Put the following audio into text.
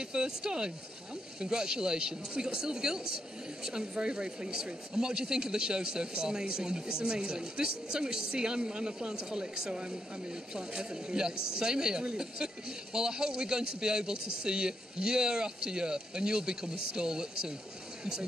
First time. Congratulations. We got silver gilt, which I'm very, very pleased with. And what do you think of the show so far? It's amazing. It's amazing. There's so much to see. I'm a plantaholic, so I'm in plant heaven here. Yeah, same here. Brilliant. Well, I hope we're going to be able to see you year after year, and you'll become a stalwart too. So.